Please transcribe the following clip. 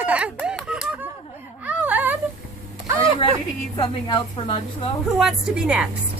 Alan! Are you ready to eat something else for lunch, though? Who wants to be next?